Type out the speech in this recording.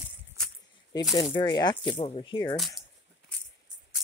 They've been very active over here.